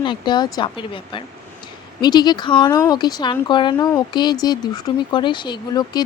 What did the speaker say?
একটা চাপের ব্যাপার। মিঠিকে খাওয়ানো, ওকে স্নান করানো, ওকে যে দুষ্টুমি করে সেইগুলোকে।